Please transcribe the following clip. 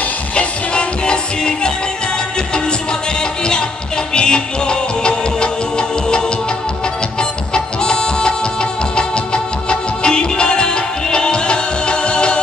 Ese sigue caminando y con su botella de vino. Y para.